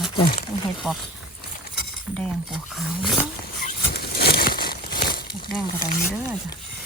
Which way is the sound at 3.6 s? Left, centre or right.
Left.